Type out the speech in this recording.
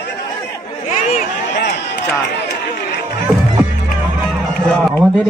4। আমাদের।